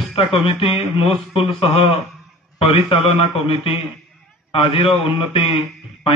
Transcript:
Committee, ମୋ school ସହ ପରିଚାଳନା କମିଟି ଆଜିର ଉନ୍ନତି।